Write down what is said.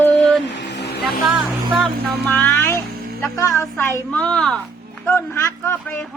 น แล้วก็ซ่อมหน่อไม้ แล้วก็เอาใส่หม้อ ต้นฮักก็ไป